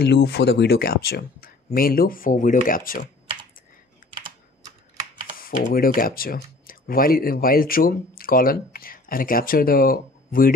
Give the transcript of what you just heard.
Loop for the video capture. Main loop for video capture. For video capture. While true colon, and capture the video.